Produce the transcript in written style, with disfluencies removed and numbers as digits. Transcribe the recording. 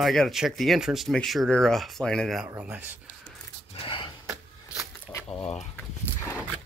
I got to check the entrance to make sure they're flying in and out real nice.